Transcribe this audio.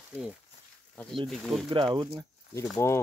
Sim, as espiguinhas. Milho todo graúdo, né? Milho bom.